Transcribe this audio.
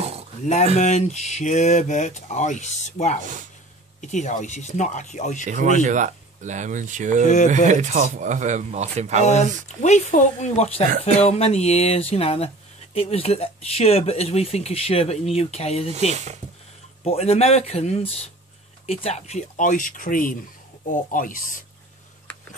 Lemon sherbet ice. Wow. It is ice. It's not actually ice cream. It reminds me of that lemon sherbet off of Austin Powers. We thought when we watched that film many years, you know, it was sherbet as we think of sherbet in the UK as a dip. But in Americans, it's actually ice cream or ice.